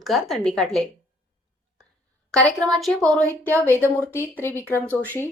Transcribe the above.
उद्गार त्यांनी काढले. कार्यक्रमाचे पौरोहित्य वेदमूर्ती त्रिविक्रम जोशी.